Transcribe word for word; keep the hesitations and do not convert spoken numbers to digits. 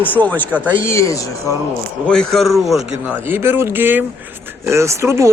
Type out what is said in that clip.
Тушевочка-то есть же, хорош. Ой, хорош, Геннадий. И берут гейм э, с трудом.